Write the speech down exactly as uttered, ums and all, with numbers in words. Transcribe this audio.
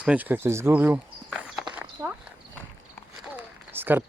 Smyczkę ktoś zgubił. Co? Skarp.